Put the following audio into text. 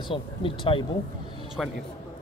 Sort of mid-table. 20th.